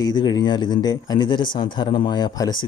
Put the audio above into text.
ചെയ്തു കഴിഞ്ഞാൽ ഇതിന്റെ അനിതര സാധാരണമായ ഫലസിദ്ധി.